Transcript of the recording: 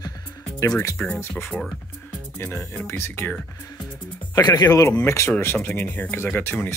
Never experienced before in a piece of gear. I gotta get a little mixer or something in here because I got too many